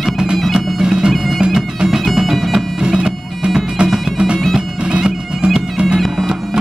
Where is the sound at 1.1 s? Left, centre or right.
Centre.